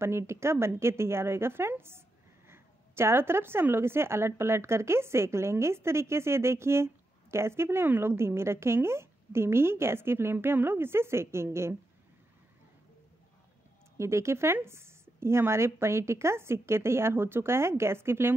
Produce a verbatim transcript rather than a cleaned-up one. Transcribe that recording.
पनीर टिक्का बनके तैयार होएगा। फ्रेंड्स, चारों तरफ से हम लोग इसे अलट पलट करके सेक लेंगे इस तरीके से। देखिए, गैस की फ्लेम हम लोग धीमी रखेंगे, धीमी ही गैस की फ्लेम पे हम लोग इसे सेकेंगे। ये देखिए फ्रेंड्स, ये हमारे पनीर टिक्का सिक के तैयार हो चुका है। गैस की फ्लेम।